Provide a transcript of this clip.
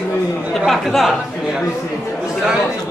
The back of that?